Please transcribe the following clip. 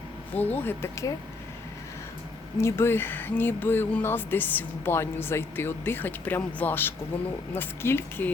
Вологе таке, ніби у нас десь в баню зайти, от дихать прям важко. Воно наскільки.